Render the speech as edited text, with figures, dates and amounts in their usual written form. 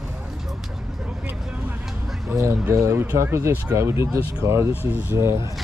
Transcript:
And we talked with this guy. We did this car. This is